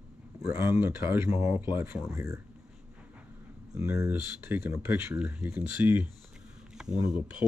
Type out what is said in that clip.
We're on the Taj Mahal platform here. And there's taking a picture. You can see one of the